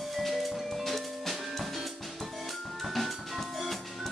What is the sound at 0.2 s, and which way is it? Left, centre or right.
Music, centre.